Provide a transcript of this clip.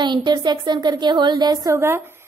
Intersection करके whole dash होगा।